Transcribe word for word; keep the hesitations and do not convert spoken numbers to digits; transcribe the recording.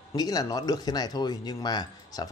Nghĩ là nó được thế này thôi, nhưng mà sản phẩm.